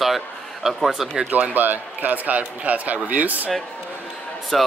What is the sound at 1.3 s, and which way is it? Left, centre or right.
A man's voice, right.